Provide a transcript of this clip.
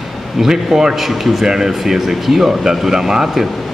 No recorte que o Werner fez aqui, ó, da dura mater,